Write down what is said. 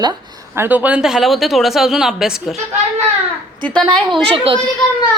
आणि तोपर्यंत ह्याला बोलते थोडासा अजून अभ्यास कर. तिथं नाही होऊ शकत.